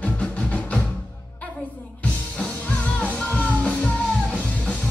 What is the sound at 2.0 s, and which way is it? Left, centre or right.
Music, left.